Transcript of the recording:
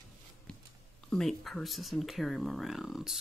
make purses and carry them around.